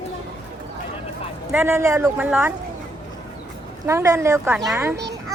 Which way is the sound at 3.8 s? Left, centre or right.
Centre.